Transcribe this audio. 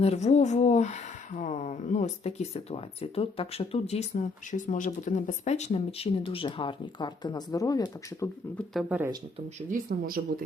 Нервово, ну, ось такі ситуації. Так що тут дійсно щось може бути небезпечне, мечі не дуже гарні карти на здоров'я, так що тут будьте обережні, тому що дійсно може бути.